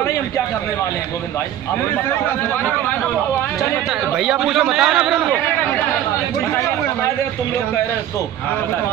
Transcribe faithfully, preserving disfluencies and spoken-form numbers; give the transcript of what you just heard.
नहीं, हम क्या करने वाले हैं गोविंद भाई, आपको पता है। भैया पूछो, बताओ ना फिर उनको। तुम लोग कह रहे हो तो।